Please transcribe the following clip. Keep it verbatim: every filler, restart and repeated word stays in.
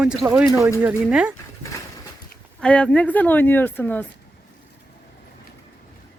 Boncukla oyun oynuyor yine. Ayaz, ne güzel oynuyorsunuz.